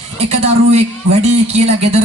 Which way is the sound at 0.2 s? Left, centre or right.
Centre.